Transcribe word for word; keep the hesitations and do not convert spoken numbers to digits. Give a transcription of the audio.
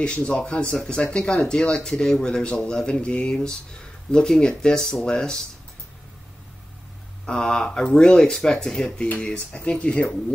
All kinds of stuff. Because I think on a day like today where there's eleven games, looking at this list, uh, I really expect to hit these. I think you hit